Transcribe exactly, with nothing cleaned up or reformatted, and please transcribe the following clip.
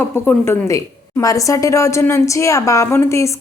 ఒప్పుకుంటుంది. మరుసటి రోజు నుంచి ఆ బాబును తీసుకు.